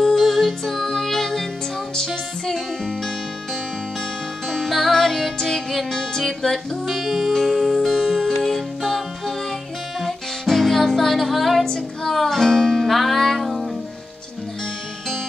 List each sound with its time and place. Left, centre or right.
0.2 s music: centre
4.5 s music: centre
6.9 s music: centre
11.6 s female singing: centre
12.1 s music: centre